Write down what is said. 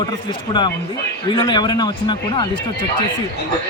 Voters list కూడా ఉంది. వీళ్ళలో ఎవరైనా వచ్చినా కూడా ఆ లిస్ట్లో చెక్ చేసి.